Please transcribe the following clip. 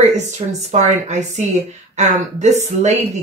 Is transpiring. I see this lady.